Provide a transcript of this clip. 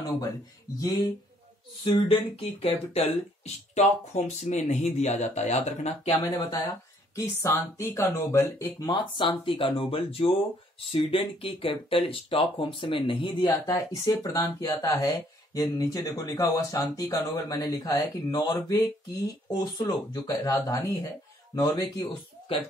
Nobel ये Sweden की capital स्टॉकहोम्स में नहीं दिया जाता। याद रखना, क्या मैंने बताया कि शांति का नोबेल, एकमात्र शांति का नोबेल जो स्वीडन की कैपिटल स्टॉकहोम्स में नहीं दिया जाता है, इसे प्रदान किया जाता है। ये नीचे देखो लिखा हुआ शांति का नोबेल, मैंने लिखा है कि नॉर्वे की ओस्लो जो राजधानी है, नॉर्वे की उस